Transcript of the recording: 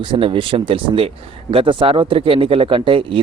ముగిసిన విషయం తెలిసిందే. గత సార్వత్రిక ఎన్నికల కంటే ఈ